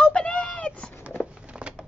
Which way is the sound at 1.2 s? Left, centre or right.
Centre.